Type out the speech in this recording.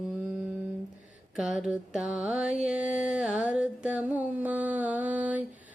கருத்தாய அறுத்தமுமாய்.